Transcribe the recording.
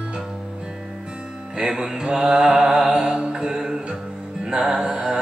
대문 밖을.